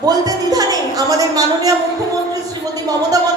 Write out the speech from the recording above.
বলতে দ্বিধা নেই, আমাদের মাননীয় মুখ্যমন্ত্রী শ্রীমতী মমতা।